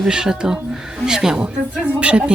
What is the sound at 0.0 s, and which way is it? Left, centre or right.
Speech, centre.